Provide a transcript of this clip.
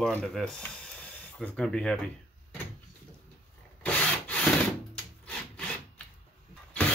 On to this. This is going to be heavy.